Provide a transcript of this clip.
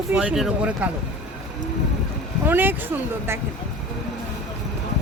হোয়াইটের উপরে কালো। অনেক সুন্দর দেখেন।